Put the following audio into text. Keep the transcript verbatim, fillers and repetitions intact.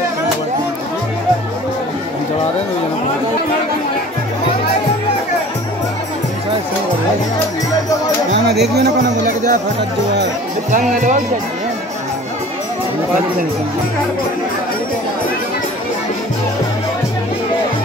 हम चढ़ा रहे हैं। हाँ, देखिए ना, कोनो लग जाए फटक जो है।